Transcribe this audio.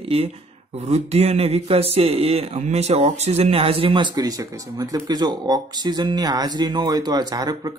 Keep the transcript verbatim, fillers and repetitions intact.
એ વૃદ્ધિ અને વિકાસ છે એ હંમેશા ઓક્સિજનની હાજરીમાં જ કરી શકે છે. મતલબ કે જો ઓક્સિજનની હાજરી ન હોય તો આ જારક પ્રકાર.